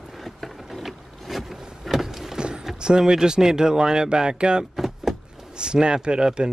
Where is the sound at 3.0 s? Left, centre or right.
Centre.